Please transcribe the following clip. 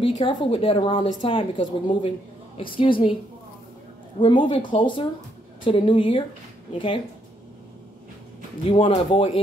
Be careful with that around this time because we're moving, excuse me, we're moving closer to the new year, okay? You want to avoid